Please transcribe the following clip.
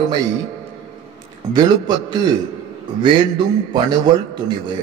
வறுமை விழுப்பத்து வேண்டும் பணுவல் துணிவு.